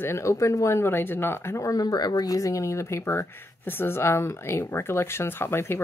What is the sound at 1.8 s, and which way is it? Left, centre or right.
Speech, left.